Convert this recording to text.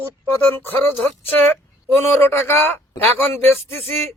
উৎপাদন খরচ হচ্ছে 15 টাকা, এখন বেচতেছি।